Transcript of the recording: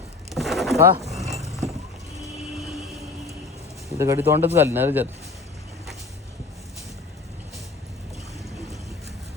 हा, इथं गाडी तोंडच घालणार त्याच्यात.